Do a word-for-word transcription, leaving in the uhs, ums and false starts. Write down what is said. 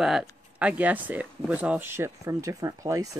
But I guess it was all shipped from different places.